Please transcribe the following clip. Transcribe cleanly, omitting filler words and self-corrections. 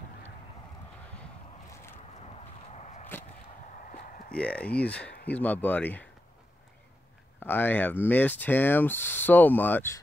Yeah, he's my buddy. I have missed him so much.